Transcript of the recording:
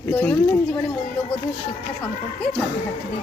দৈনন্দিন জীবনে মূল্যবোধের শিক্ষা সম্পর্কে ছাত্রছাত্রীদের।